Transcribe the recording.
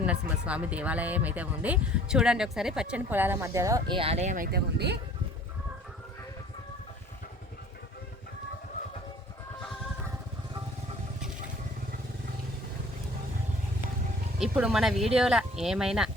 నరసింహస్వామి దేవాలయం అయితే ఉంది. చూడండి ఒకసారి, పచ్చని పొలాల మధ్యలో ఈ ఆలయం అయితే ఉంది. ఇప్పుడు మన వీడియోలో ఏమైనా